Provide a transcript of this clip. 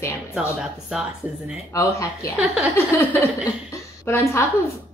Sandwich. It's all about the sauce, isn't it? Oh, heck yeah. But on top of